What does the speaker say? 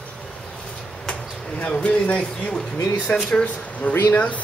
And you have a really nice view with community centers, marinas.